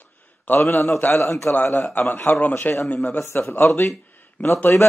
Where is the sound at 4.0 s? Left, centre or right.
Left.